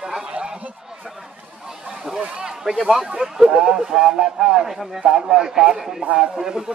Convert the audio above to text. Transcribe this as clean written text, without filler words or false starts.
ไปเก็บของ ผ่านราคา 330 50